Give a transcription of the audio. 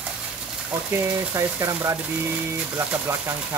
Okey, saya sekarang berada di belakang-belakang.